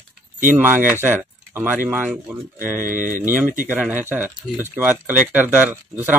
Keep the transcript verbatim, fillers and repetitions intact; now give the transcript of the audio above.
तीन मांग है सर। हमारी मांग नियमितीकरण है सर, उसके बाद कलेक्टर दर दूसरा।